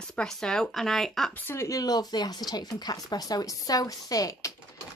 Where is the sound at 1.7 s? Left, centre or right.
Left.